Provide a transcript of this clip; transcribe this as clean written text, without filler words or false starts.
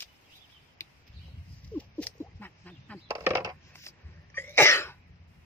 นั่นนั่นนั่น